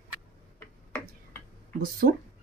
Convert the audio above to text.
بصوا.